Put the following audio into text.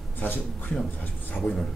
40, 큰일 났다. 44번이나.